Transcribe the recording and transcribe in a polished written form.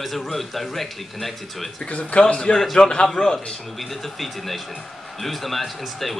Is a road directly connected to it. Because of course Europe don't have roads. Will be the defeated nation. Lose the match and stay.